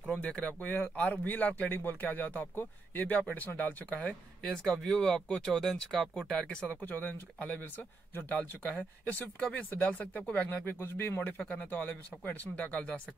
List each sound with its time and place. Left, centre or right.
0.1 s speech: centre
4.4 s speech: centre
6.2 s speech: centre